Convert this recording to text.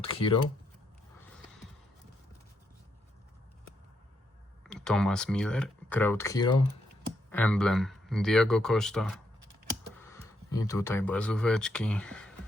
Hero. Thomas Miller, Crowd Hero, emblem Diego Costa i tutaj bazóweczki.